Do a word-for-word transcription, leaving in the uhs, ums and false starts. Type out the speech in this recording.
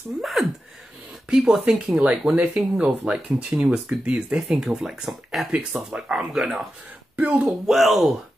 Mad. People are thinking, like, when they're thinking of like continuous good deeds, they're thinking of like some epic stuff, like I'm gonna build a well.